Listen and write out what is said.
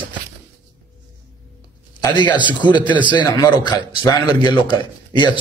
Adigaa security la Sayna Cumar oo kale, Ismaaciil Cumar Geelle oo kale.